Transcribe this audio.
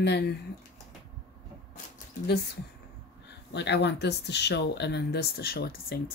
And then this, like I want this to show and then this to show at the same